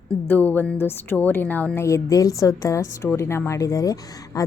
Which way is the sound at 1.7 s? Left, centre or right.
Left.